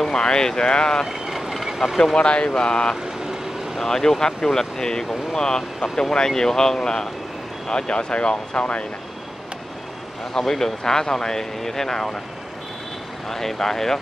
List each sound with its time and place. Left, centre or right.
0.0 s speech: left
1.0 s vehicle: centre
2.1 s speech: left
3.8 s speech: centre; by 8.8 s left
10.3 s speech: centre
13.3 s speech: centre